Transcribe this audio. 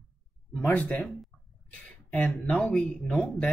Merge them, and now we know that.